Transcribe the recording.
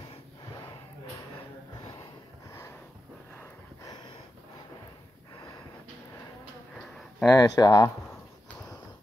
哎，是啊。